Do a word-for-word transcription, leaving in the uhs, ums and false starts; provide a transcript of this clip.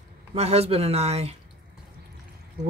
My husband and I